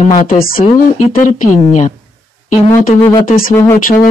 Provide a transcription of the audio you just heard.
Мати силу і терпіння. І мотивувати свого чоловіка.